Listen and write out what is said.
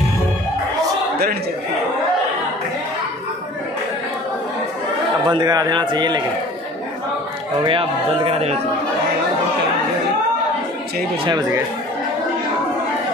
अब बंद करा देना चाहिए, लेकिन हो गया, अब बंद करा देना चाहिए। 6 बज गए।